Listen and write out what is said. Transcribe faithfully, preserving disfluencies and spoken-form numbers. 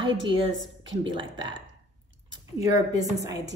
Ideas can be like that. Your business idea.